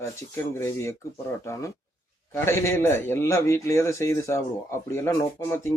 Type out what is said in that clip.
Chicken gravy, egg பரோட்டான்னு கடையிலே இல்லை, எல்லா வீட்லேயே தான் செய்து சாப்பிடுவோம். அப்படியெல்லாம் நொப்பமாக திங்க.